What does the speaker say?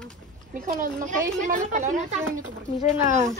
Mijo, no quiere decir malas palabras aquí en YouTube. Miren a...